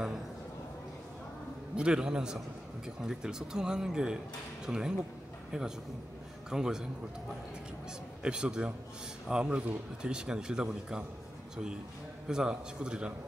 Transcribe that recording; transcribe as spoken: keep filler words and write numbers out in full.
무대를 하면서 이렇게 관객들을 소통하는 게 저는 행복해가지고 그런 거에서 행복을 또 많이 느끼고 있습니다. 에피소드요. 아, 아무래도 대기 시간이 길다 보니까 저희 회사 식구들이랑.